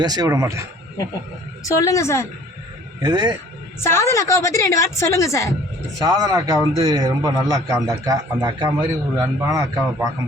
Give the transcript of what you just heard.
பேச விட மாட்டேன். சொல்லுங்க சார். எது? சாதனா அக்காவை பற்றி ரெண்டு வார்த்தை சொல்லுங்க சார். சாதனா அக்கா வந்து ரொம்ப நல்ல அக்கா. அந்த அக்கா மாதிரி ஒரு அன்பான அக்காவை பார்க்க.